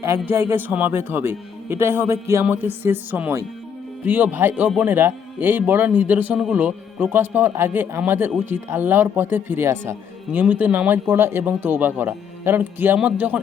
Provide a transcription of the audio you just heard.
এক জায়গায় সমাবেত হবে। এটাই হবে কিয়ামতের শেষ সময়। প্রিয় ভাই ও বোনেরা, এই বড় নিদর্শনগুলো প্রকাশ পাওয়ার আগে আমাদের উচিত আল্লাহর পথে ফিরে আসা, নিয়মিত নামাজ পড়া এবং তওবা করা। কারণ কিয়ামত যখন